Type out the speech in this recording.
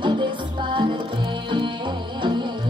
Ne desparte.